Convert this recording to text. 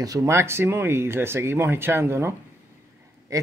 En su máximo y le seguimos echando, ¿no?